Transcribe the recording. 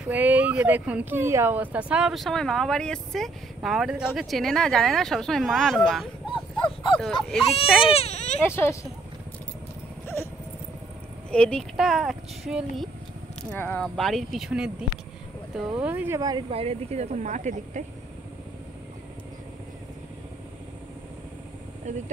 এই যে দেখুন কি অবস্থা, সব সময় মামা বাড়ি এসছে, মামা বাড়িতে কাউকে চেনে না জানে না, সবসময় মা আর মা। তো এদিকটায় এসো এসো, এদিকটা অ্যাকচুয়ালি বাড়ির পিছনের দিক। তো ওই যে বাড়ির বাইরের দিকে যত মাঠ, এদিকটায়।